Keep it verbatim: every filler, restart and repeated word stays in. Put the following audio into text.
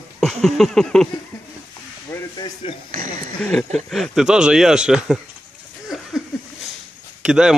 Very tasty. Ты тоже ешь. Кидай.